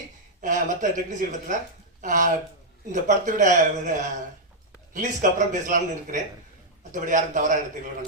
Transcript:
மற்ற டெக்னீஷியன் பற்றினா இந்த படத்தோட ரிலீஸ்க்கு அப்புறம் பேசலாம்னு இருக்கிறேன். மற்றபடி யாரும் தவறாக எடுத்துக்கொள்ள.